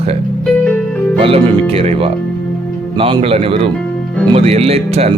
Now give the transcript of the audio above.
வல்லமை மிக்க இறைவா, நாங்கள் அனைவரும் உமது எல்லையற்ற.